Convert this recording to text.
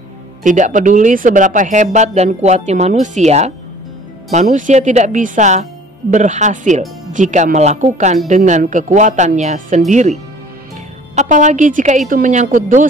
Tidak peduli seberapa hebat dan kuatnya manusia, manusia tidak bisa berhasil jika melakukan dengan kekuatannya sendiri. Apalagi jika itu menyangkut dosa.